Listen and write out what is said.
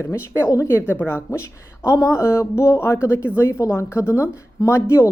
Ve onu geride bırakmış. Ama bu arkadaki zayıf olan kadının maddi